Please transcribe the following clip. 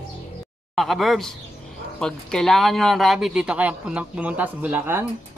Mga ka-burbs, pag kailangan nyo ng rabbit, dito kayo pumunta sa Bulacan.